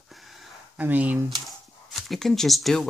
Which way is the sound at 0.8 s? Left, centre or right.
Right.